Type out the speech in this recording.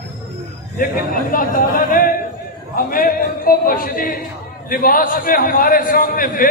लेकिन अल्लाह ताला ने हमें उनको बशरी लिबास में हमारे सामने।